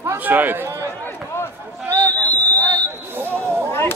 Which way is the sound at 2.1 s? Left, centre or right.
Left.